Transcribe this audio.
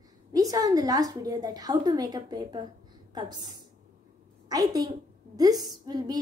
We saw in the last video that how to make a paper cups. I think this will be